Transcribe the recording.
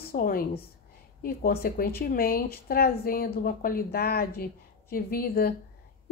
E, consequentemente, trazendo uma qualidade de vida.